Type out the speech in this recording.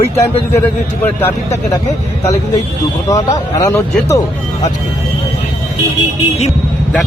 ওই টাইমটা যদি এরা যদি ঠিক করে ট্রাফিকটাকে রাখে, তাহলে কিন্তু এই দুর্ঘটনাটা এড়ানো যেত আজকে। কি?